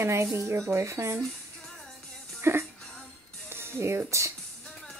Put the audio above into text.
Can I be your boyfriend? Cute.